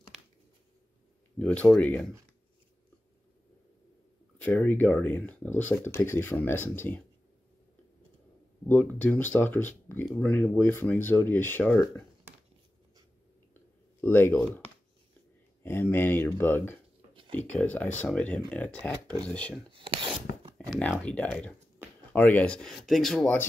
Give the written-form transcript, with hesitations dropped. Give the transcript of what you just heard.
Nuitori again. Fairy Guardian. That looks like the Pixie from SMT. Look, Doomstalker's running away from Exodia Shart. Lego. And Maneater Bug, because I summoned him in attack position. And now he died. Alright guys, thanks for watching.